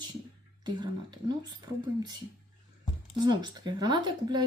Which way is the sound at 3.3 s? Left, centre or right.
Centre.